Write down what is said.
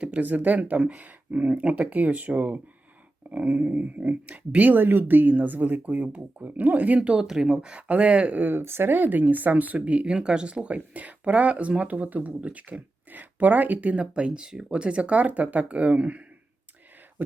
Президент, там, отакий ось біла людина з великої букви. Ну, він то отримав. Але всередині сам собі він каже: "Слухай, пора зматувати вудочки, пора йти на пенсію". Оце ця карта так.